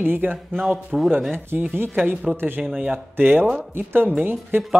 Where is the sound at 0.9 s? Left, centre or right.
Centre.